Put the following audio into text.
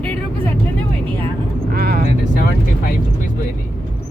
100 rupees అట్లనే పోయినాయా? అంటే 75 rupees పోయినాయి.